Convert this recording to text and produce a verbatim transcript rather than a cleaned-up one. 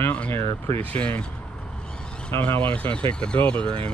Mountain here pretty soon. I don't know how long it's gonna take to build it or anything.